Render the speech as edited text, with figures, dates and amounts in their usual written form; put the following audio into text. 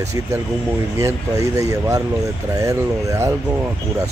Existe algún movimiento ahí de llevarlo, de traerlo, de algo a curación.